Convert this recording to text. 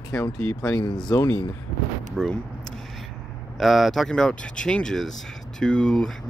County Planning and Zoning room, talking about changes to